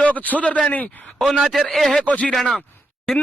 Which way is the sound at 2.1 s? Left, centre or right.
Left.